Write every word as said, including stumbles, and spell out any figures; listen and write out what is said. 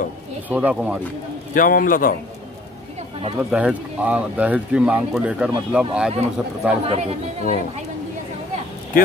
यशोदा कुमारी। क्या मामला था? मतलब दहेज दहेज की मांग को लेकर मतलब आज दिन उसे प्रताड़ित करते थे। हाँ।